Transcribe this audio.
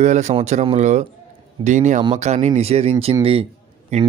2000 సంవత్సరంలో దీని అమ్మకాన్ని నిషేధించింది.